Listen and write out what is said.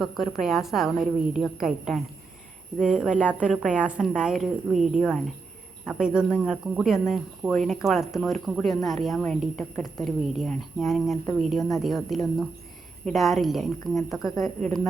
ഒരു പ്രയാസമാവുന്ന ഒരു വീഡിയോ ഒക്കെ ആയിട്ടാണ്. ഇത് വല്ലാത്തൊരു പ്രയാസം ഉണ്ടായൊരു വീഡിയോ ആണ്. അപ്പോൾ ഇതൊന്ന് നിങ്ങൾക്കും കൂടി ഒന്ന്, കോഴിനൊക്കെ വളർത്തുന്നവർക്കും കൂടി ഒന്ന് അറിയാൻ വേണ്ടിയിട്ടൊക്കെ എടുത്തൊരു വീഡിയോ ആണ്. ഞാൻ ഇങ്ങനത്തെ വീഡിയോ ഒന്നും അധികം ഇതിലൊന്നും ഇടാറില്ല. എനിക്ക് ഇങ്ങനത്തൊക്കെ ഇടുന്ന.